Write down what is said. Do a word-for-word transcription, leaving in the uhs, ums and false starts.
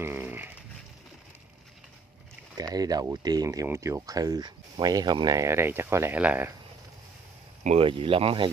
Cái đầu tiên thì con chuột hư. Mấy hôm nay ở đây chắc có lẽ là mưa dữ lắm hay.